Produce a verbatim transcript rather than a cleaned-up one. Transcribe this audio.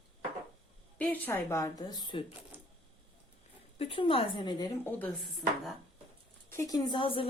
bir çay bardağı süt. Bütün malzemelerim oda ısısında. Kekinizi hazırlamak.